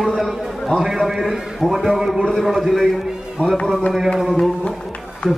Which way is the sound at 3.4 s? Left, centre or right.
Left.